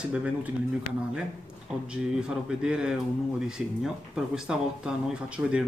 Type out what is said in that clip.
Benvenuti nel mio canale. Oggi vi farò vedere un nuovo disegno, però questa volta non vi faccio vedere.